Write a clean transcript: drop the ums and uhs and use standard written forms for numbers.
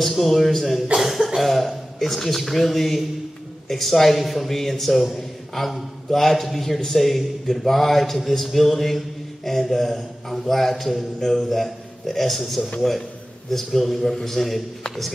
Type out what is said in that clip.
Schoolers, and it's just really exciting for me. And so I'm glad to be here to say goodbye to this building, and I'm glad to know that the essence of what this building represented is